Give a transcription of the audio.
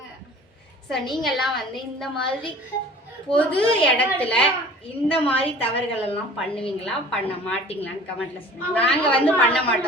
So நீங்கள்லாம் வந்து இந்த மாதிரி பொது இடத்துல இந்த மாதிரி தவறுகள் எல்லாம் பண்ணுவீங்களா, பண்ண மாட்டீங்களான்னு கமெண்ட்ல சொல்லுங்க. நாங்கள் வந்து பண்ண மாட்டோம்.